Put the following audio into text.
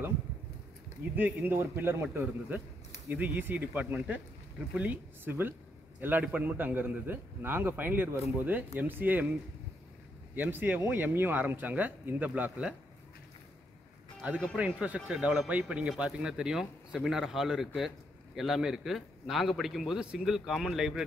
இது இந்த ஒரு பில்லர் மட்டும் இருந்தது. இது EC department, triple E, civil எல்லா டிபார்ட்மெண்ட்டும் அங்கே இருந்தது. நாங்கள் ஃபைனல் இயர் வரும்போது எம்சிஏவும் எம்இயும் ஆரம்பித்தாங்க இந்த பிளாக்கில். அதுக்கப்புறம் இன்ஃப்ராஸ்ட்ரக்சர் டெவலப் ஆகி இப்போ நீங்கள் பார்த்தீங்கன்னா தெரியும், செமினார் ஹால் இருக்குது, எல்லாமே இருக்குது. நாங்கள் படிக்கும்போது single common library.